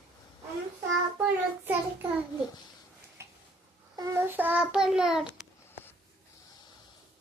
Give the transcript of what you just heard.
అమ్మ సాపను ఒకసారి కాదు. అమ్మ సాపనాడు.